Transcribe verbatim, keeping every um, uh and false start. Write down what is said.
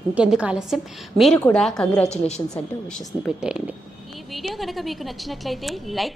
ఇంకెందుకు ఆలస్యం, మీరు కూడా కంగ్రాచులేషన్స్ అంటూ విషెస్ని పెట్టేయండి. ఈ వీడియో కనుక మీకు నచ్చినట్లయితే లైక్.